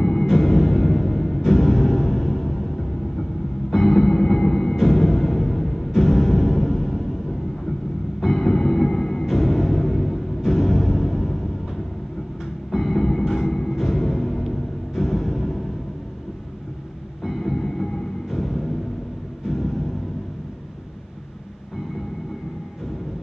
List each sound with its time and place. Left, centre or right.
0.0 s music: centre
0.3 s music: centre
3.7 s music: centre
9.2 s music: centre
14.5 s vehicle: centre
17.2 s music: centre
19.4 s a sound: centre